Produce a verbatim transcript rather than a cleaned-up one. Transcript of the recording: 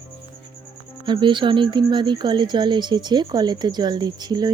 আর বেশ অনেক দিন বাদেই কলে জল এসেছে, কলে তো জল দিচ্ছিল।